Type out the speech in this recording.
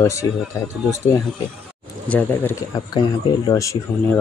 Loss ही होता है। तो दोस्तों यहाँ पे ज़्यादा करके आपका यहाँ पे लॉस ही होने।